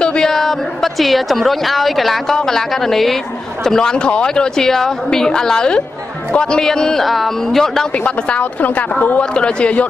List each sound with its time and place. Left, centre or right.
0.0 s a woman's voice: centre
8.3 s a woman's voice: left
9.3 s a woman's voice: centre